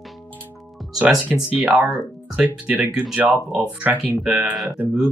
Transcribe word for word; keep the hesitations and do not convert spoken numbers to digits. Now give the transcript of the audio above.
So as you can see, our clip did a good job of tracking the, the movement.